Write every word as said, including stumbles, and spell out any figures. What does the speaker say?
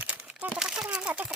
그래서 꽉 차긴 하는데 어쩔 수.